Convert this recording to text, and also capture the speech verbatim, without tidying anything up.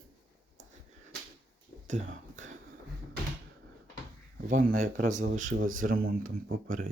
Так. Ванна якраз залишилась з ремонтом попередньо.